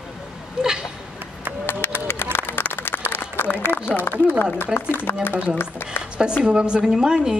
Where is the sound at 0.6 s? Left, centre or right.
Centre.